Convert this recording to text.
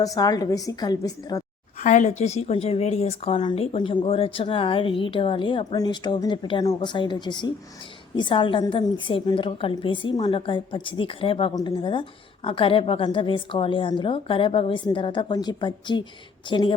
Salt వేసి కలిపేసిన తర్వాత ఆయిల్ వచ్చేసి కొంచెం వేడి చేసుకోవాలండి. కొంచెం గోరెచ్చగా ఆయిల్ హీట్ అవ్వాలి. అప్పుడు నేను స్టవ్ మీద పెట్టాను. ఒక సైడ్ వచ్చేసి ఈ సాల్ట్ అంతా మిక్స్ అయిపోయిన తర్వాత కలిపేసి మళ్ళీ పచ్చిది కరివేపాకు ఉంటుంది కదా, ఆ కరివేపాకు అంతా వేసుకోవాలి. అందులో కరివేపాకు వేసిన తర్వాత కొంచెం పచ్చి శనగ.